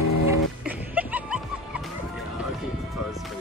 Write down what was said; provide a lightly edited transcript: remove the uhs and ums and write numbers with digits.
Yeah, I'll keep the pose for